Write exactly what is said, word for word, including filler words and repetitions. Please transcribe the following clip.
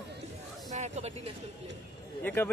मैं kabaddi national player. ये कबड्डी।